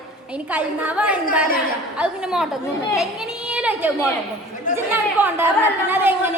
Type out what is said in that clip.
അതിന് കൈനാവ എന്താ അറിയില്ല, അത് പിന്നെ മുടങ്ങും. എങ്ങനെയും ആയിട്ട് മുടങ്ങും. ഇജ്ജ് പോണ്ട പിന്നെ അത്.